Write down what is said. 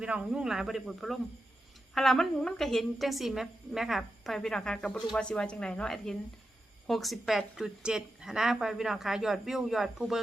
พี่น้องยุ่งหลายบ่ได้เปิดพัดลม ฮะล่ะมันก็เห็นจังซี่แม่แม่ค่ะพ่อพี่น้องค่ะก็บ่รู้ว่าสิว่าจังไดเนาะแอดเห็น 68.7หั้นนะพ่อพี่น้องค่ะยอดวิวยอดผู้เบิ่ง